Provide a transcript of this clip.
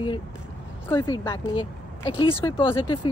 कोई फीडबैक नहीं है, एटलीस्ट कोई पॉजिटिव।